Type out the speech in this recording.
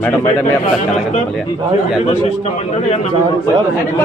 Madam, madam, या धक्का लागेल तुम्हाला, या. या. शिष्टमंडळ यांना.